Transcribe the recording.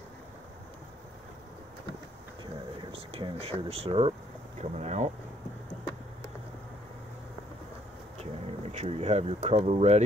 Okay, here's the can of sugar syrup coming out. Okay, make sure you have your cover ready.